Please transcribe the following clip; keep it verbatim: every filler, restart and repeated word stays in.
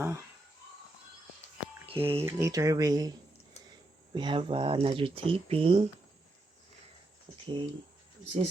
Okay, later we we have uh, another taping. Okay, since.